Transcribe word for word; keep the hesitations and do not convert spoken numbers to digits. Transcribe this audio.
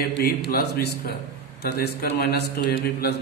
B plus B square, অর্থাৎ A square minus two A B plus.